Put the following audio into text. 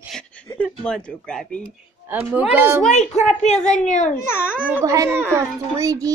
Mine's so crappy. Mine is way crappier than yours. No, we'll go ahead and for 3D.